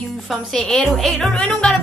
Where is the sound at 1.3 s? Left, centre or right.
Centre.